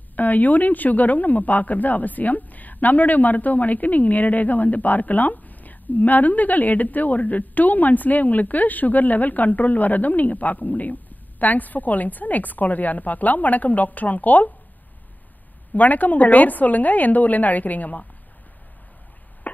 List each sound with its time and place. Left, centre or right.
0.1 s speech: left
15.7 s speech: left
19.4 s chop: left